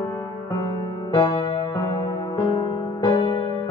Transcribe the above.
(no speech)